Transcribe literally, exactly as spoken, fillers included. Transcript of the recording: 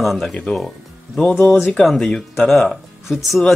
なんだけど、労働時間で言ったら、普通は。